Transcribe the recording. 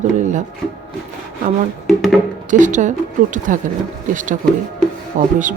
আলহামদুলিল্লাহ আমার চেষ্টা ত্রুটি থাকে না, চেষ্টা করি। অফিস।